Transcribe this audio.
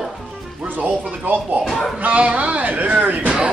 Where's the hole for the golf ball? All right. There you go.